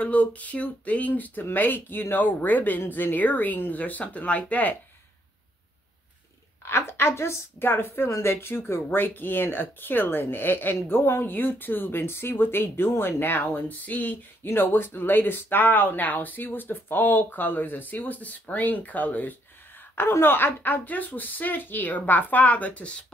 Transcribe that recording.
Little cute things to make, you know, ribbons and earrings or something like that. I just got a feeling that you could rake in a killing and go on YouTube and see what they doing now and see, you know, what's the latest style now, see what's the fall colors and see what's the spring colors. I don't know. I just was sent here by Father to